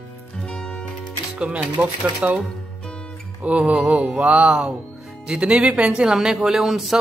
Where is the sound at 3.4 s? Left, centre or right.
Right.